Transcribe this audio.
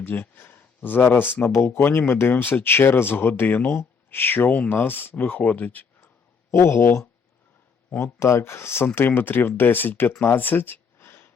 Зараз на балконі ми дивимося через годину, що у нас виходить. Ого! От так, сантиметрів 10-15.